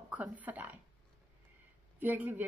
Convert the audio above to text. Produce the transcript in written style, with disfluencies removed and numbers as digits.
Kun for dig. Virkelig, virkelig.